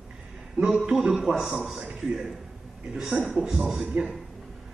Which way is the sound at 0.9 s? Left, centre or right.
Centre.